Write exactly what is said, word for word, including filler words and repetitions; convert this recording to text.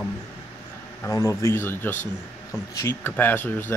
I don't know if these are just some, some cheap capacitors that